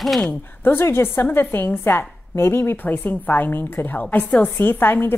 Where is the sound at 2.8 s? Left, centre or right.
Left.